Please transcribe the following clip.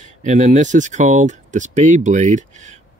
And then this is called the Speyblade.